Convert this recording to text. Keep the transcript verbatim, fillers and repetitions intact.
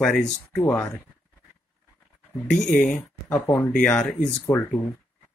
Square is two r. D A upon D R is equal to.